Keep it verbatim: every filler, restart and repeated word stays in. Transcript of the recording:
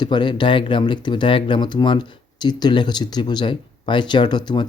পারে। ডায়াগ্রাম লিখতে পারে, ডায়াগ্রামও তোমার চিত্র লেখচিত্রে বোঝায়। পাই চার্টও তোমার।